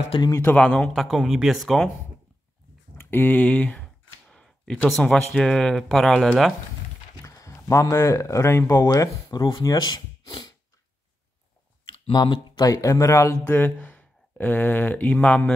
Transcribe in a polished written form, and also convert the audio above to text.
Limitowaną, taką niebieską. I to są właśnie paralele. Mamy rainbowy również. Mamy tutaj emeraldy i mamy.